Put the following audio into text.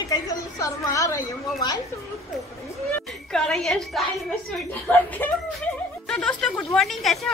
कैसे शर्मा रही है, मोबाइल से मुंह तोप रही है, कर रही है स्टाइल में स्वेटर। तो दोस्तों गुड मॉर्निंग, कैसे हो?